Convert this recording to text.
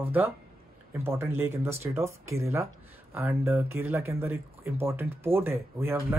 Of the important lake in the state of Kerala. And Kerala के अंदर एक important port है। We have learned.